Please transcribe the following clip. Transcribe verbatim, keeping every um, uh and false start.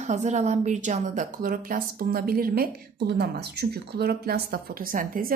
Hazır alan bir canlıda kloroplast bulunabilir mi? Bulunamaz. Çünkü kloroplast da fotosentez.